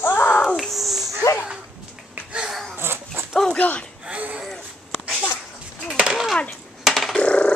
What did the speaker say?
Oh! Oh God. Oh God.